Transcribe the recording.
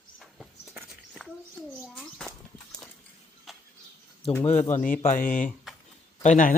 ลูกเสือ ลุงมืดวันนี้ไปไหนนะ?